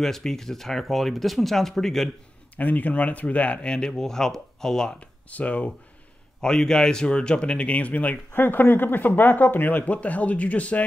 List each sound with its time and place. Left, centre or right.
0.0 s speech: centre
2.5 s speech: left; by 5.1 s centre
5.3 s speech: left
6.4 s speech: centre